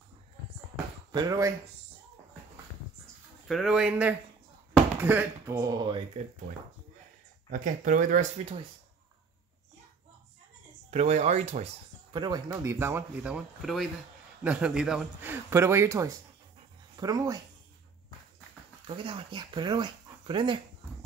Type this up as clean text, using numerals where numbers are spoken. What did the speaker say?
Put it away. Put it away in there. Good boy. Good boy. Okay, put away the rest of your toys. Put away all your toys. Put it away. No, leave that one. Leave that one. Put away the... No, no, leave that one. Put away your toys. Put them away. Go get that one. Yeah, put it away. Put it in there.